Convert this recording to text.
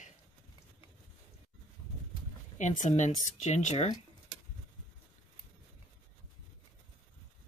And some minced ginger.